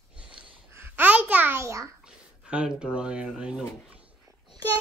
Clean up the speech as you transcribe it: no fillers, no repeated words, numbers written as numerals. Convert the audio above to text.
I die. Hair dryer, I know.